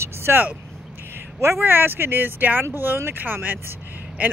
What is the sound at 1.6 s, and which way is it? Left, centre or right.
Speech, right.